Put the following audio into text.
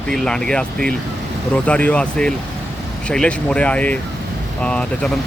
लांडगे असतील, रोजारिओ असेल, शैलेश मोरे आहे, त्याच्यानंतर.